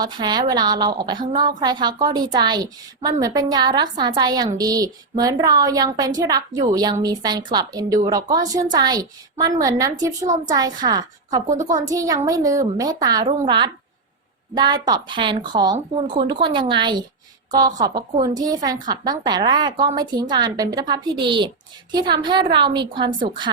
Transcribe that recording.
แท้เวลาเราออกไปข้างนอกใครทักก็ดีใจ มันเหมือนเป็นยารักษาใจอย่างดี เหมือนเรายังเป็นที่รักอยู่ยังมีแฟนคลับเอ็นดูเราก็ชื่นใจ มันเหมือนน้ำทิพย์ชโลมใจค่ะ ขอบคุณทุกคนที่ยังไม่ลืมเมตตารุ่งรัตน์ ได้ตอบแทนของบุญคุณทุกคนยังไง ก็ขอบพระคุณที่แฟนคลับตั้งแต่แรกก็ไม่ทิ้งกันเป็นมิตรภาพที่ดี ที่ทำให้เรามีความสุขค่ะ